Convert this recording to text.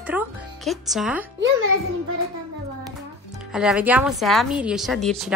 Che c'è? Io me la sono imparata a memoria. Allora, vediamo se Amy riesce a dirci la